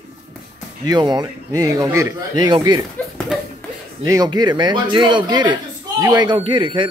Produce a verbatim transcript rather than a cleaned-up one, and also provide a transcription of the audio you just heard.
You don't want it. You ain't gonna get it. You ain't gonna get it. You ain't gonna get it, man. You ain't gonna get it. You ain't gonna get it, Caleb.